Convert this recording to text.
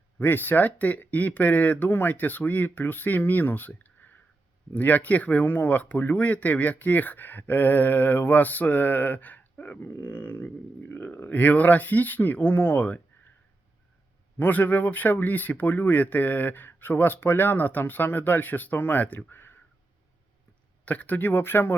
Ви сядьте і передумайте свої плюси і мінуси. В яких ви умовах полюєте, в яких у вас географічні умови. Може, ви взагалі в лісі полюєте, що у вас поляна там саме далі 100 метрів. Так тоді взагалі.